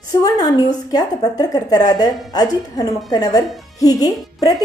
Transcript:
ಸುವರ್ಣ news ಖ್ಯಾತ ಪತ್ರಕರ್ತರಾದ ಅಜಿತ್ ಹನುಮಕ್ಕನವರ್, ಹೀಗೆ ಪ್ರತಿ.